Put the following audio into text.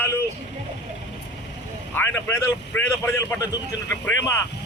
ఆయన పేద ప్రజల పట్ల చూపించినటువంటి ప్రేమ.